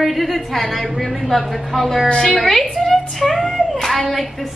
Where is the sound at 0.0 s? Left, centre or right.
Centre.